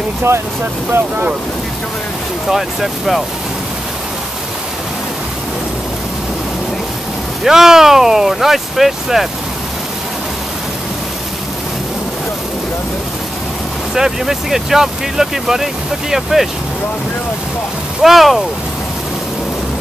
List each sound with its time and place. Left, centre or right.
0.3 s speech: right
2.5 s speech: centre
7.4 s speech: centre
13.9 s speech: centre
18.0 s speech: centre